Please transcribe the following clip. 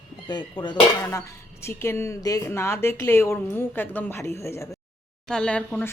ওকে করে দেবো, কেননা চিকেন না দেখলে ওর মুখ একদম ভারী হয়ে যাবে। তাহলে আর কোনো।